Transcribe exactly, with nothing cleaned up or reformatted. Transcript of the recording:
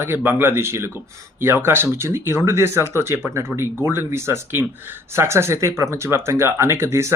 అలాగే బంగ్లాదేశీయులకు ఈ అవకాశం ఇచ్చింది. ఈ రెండు దేశాలతో చేపట్టినటువంటి golden visa scheme success అయితే ప్రపంచవ్యాప్తంగా అనేక దేశాలు.